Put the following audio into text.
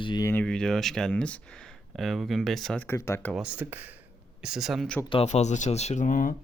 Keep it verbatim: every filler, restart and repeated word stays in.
Yeni bir videoya hoş geldiniz. Ee, Bugün beş saat kırk dakika bastık. İstesem çok daha fazla çalışırdım ama.